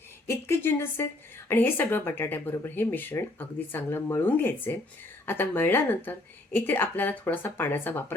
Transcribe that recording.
इतके जिन्नस आहेत आणि हे सगळं बटाट्याबरोबर हे मिश्रण अगदी चांगलं मळून घ्यायचे. आता मळल्यानंतर इथे आपल्याला थोडासा पाण्याचा वापर.